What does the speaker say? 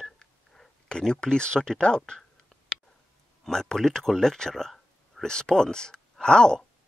Can you please sort it out? My political lecturer responds, how?